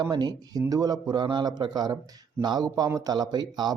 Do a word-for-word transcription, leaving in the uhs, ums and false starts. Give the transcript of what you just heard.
హిందువుల పురాణాల ప్రకారం నాగుపాము తలపై.